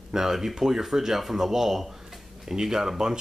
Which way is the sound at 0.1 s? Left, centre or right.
Centre.